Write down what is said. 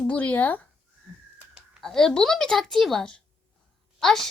Buraya. Bunun bir taktiği var.